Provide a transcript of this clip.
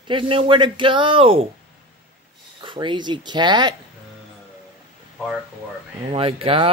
There's nowhere to go. Crazy cat. Parkour, man. Oh my God.